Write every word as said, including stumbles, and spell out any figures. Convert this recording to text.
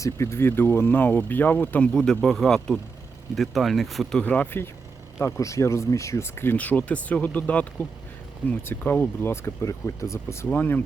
Під відео на об'яву, там буде багато детальних фотографій. Також я розміщую скріншоти з цього додатку. Кому цікаво, будь ласка, переходьте за посиланням.